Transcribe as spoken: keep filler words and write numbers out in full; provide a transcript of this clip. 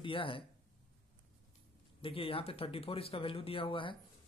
दिया है, देखिए यहाँ पे थर्टी फोर इसका वैल्यू दिया हुआ है।